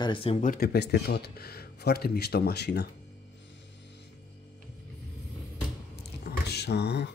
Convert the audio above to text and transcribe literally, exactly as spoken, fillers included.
Care se învârte peste tot. Foarte mișto mașina. Așa.